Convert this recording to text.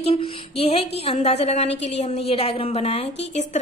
लेकिन ये है कि अंदाजा लगाने के लिए हमने ये डायग्राम बनाया है कि इस तरह।